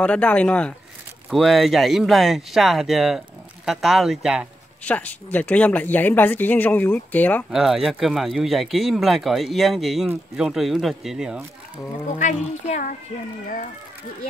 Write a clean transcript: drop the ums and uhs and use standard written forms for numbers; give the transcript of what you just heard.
Daj daj li no. Kuv yaim ib nplaig saj hais tias qab qab li cas. Yaim tsuas yog yaim ib nplaig xwb ces yeej zoo yus cev los? Yog kawg mas yus yaim kiag ib nplaig kom iab ces yeej zoo rau yus nrog cev li os.